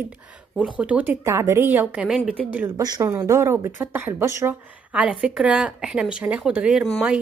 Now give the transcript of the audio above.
والخطوط التعبيرية، وكمان بتدي للبشرة نضارة وبتفتح البشرة. على فكرة إحنا مش هناخد غير مية.